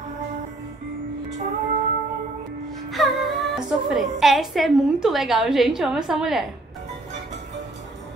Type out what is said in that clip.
A sofrer. Essa é muito legal, gente. Eu amo essa mulher.